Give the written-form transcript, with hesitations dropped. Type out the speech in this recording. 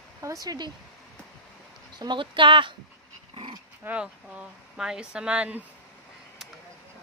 How was your day? Sumagot ka! Oh, maayos naman.